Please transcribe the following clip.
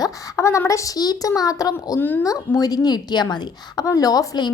അപ്പോൾ നമ്മുടെ ഷീറ്റ് മാത്രം ഒന്ന് മൊരിഞ്ഞ് കിട്ടിയാൽ മതി. അപ്പം ലോ ഫ്ലെയിം.